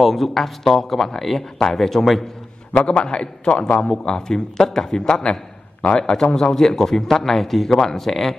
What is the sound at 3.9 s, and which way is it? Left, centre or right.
A man's voice, centre.